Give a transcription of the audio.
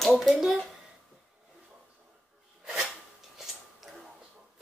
Opened it.